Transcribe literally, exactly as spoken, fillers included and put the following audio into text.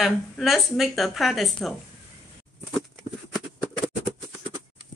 Let's make the pedestal.